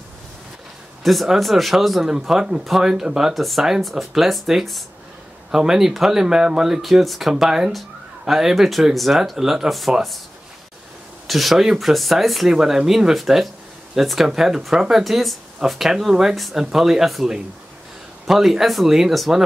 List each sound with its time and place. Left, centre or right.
1.0 s speech: centre
2.0 s speech: centre
3.3 s speech: centre
11.2 s speech: centre